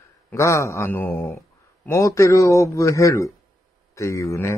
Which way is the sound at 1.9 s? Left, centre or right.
Left.